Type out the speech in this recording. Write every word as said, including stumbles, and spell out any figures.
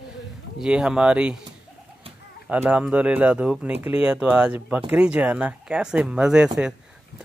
ये हमारी अल्हम्दुलिल्लाह धूप निकली है, तो आज बकरी जो है ना कैसे मज़े से।